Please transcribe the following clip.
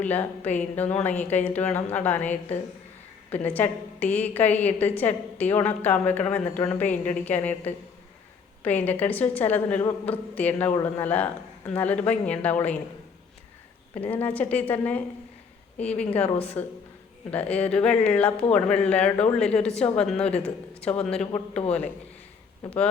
Paint ഒന്ന് ഉണങ്ങിക്കഴിഞ്ഞിട്ട് വേണം നടാനായിട്ട്. പിന്നെ ചട്ടി കഴുകിയിട്ട് ചട്ടി ഉണക്കാൻ വെക്കണം, എന്നിട്ട് വേണം പെയിന്റ് അടിക്കാനായിട്ട്. പെയിന്റൊക്കെ അടിച്ച് വെച്ചാൽ അതിനൊരു വൃത്തി ഉണ്ടാവുള്ളൂ, എന്നാലൊരു ഭംഗി ഉണ്ടാവുള്ളൂ അതിന്. പിന്നെ ഞാൻ ആ ചട്ടിയിൽ തന്നെ ഈ വിങ്ക റോസ് ഉണ്ട്, ഒരു വെള്ള പൂവാണ്, വെള്ളയുടെ ഉള്ളിലൊരു ചുവന്നൊരിത്, ചുവന്നൊരു പൊട്ട് പോലെ. അപ്പോൾ.